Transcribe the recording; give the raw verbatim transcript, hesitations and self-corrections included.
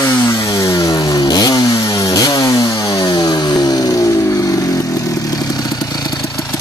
(no speech)